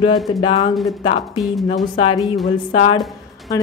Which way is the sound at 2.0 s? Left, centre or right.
Left.